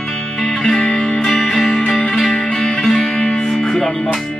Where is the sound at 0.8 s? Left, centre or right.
Left.